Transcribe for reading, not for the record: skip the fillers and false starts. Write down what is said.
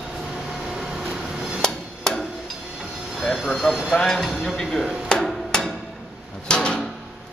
Tap her a couple times and you'll be good. That's it.